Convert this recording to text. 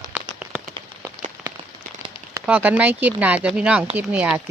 พ้อกันใหม่คลิปหน้าจ้ะพี่น้อง คลิปนี้อาจสิ